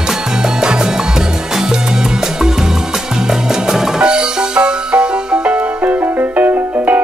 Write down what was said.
(no speech)